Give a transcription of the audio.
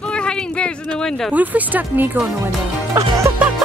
People are hiding bears in the window. What if we stuck Nico in the window?